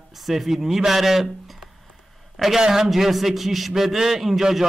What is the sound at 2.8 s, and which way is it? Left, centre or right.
A man's voice, centre.